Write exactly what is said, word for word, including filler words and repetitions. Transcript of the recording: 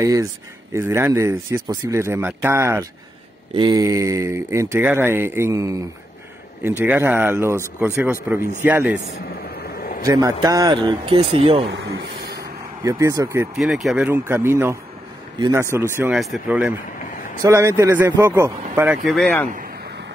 Es, es grande, si es posible rematar, eh, entregar a, en, entregar a los consejos provinciales, rematar, qué sé yo. Yo pienso que tiene que haber un camino y una solución a este problema. Solamente les enfoco para que vean.